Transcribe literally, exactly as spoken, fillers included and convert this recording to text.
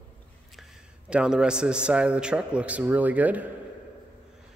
Down the rest of this side of the truck looks really good.